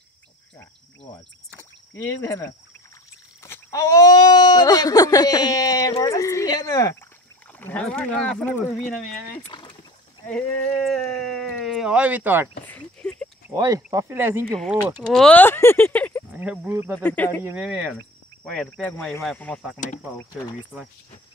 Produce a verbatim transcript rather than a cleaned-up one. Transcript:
Bora. Isso, Renan. Ô, nego, velho! Agora sim, Renan. É uma garrafa na curvina mesmo, hein? Ei, olha, Vitor. Olha, só filezinho de roa. Ô! Aí é bruto na pescaria mesmo, Renan. Olha, pega uma aí, vai, pra mostrar como é que faz o serviço, vai.